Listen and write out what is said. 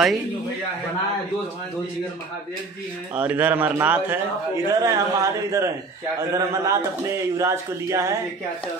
भाई बनाया दो चीज। महादेव जी हैं। और इधर अमरनाथ है, इधर है हम महादेव इधर है, और इधर अमरनाथ अपने युवराज को लिया है। क्या।